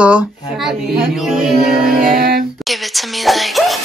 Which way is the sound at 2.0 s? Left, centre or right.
Right.